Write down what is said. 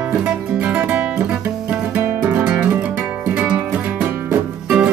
(no speech)